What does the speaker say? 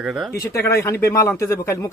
কিসের টাকাটা? হানিফ ভাই মাল আনতে যাবো কাল।